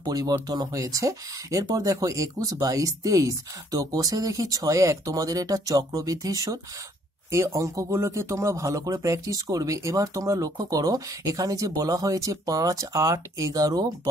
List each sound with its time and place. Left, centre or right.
0.1 s speech: right
7.2 s speech: right